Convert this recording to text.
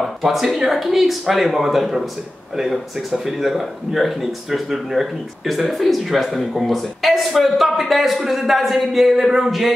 Pode ser New York Knicks. Olha aí uma vantagem pra você. Olha aí, você que está feliz agora. New York Knicks, torcedor do New York Knicks. Eu estaria feliz se eu tivesse também como você. Esse foi o Top 10 Curiosidades NBA LeBron James.